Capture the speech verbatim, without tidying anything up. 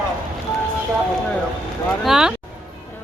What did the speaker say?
Ha?